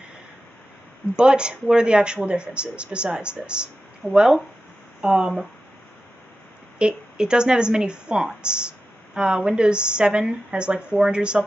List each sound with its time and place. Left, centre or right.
1.1 s a woman's voice: centre
6.8 s a woman's voice: centre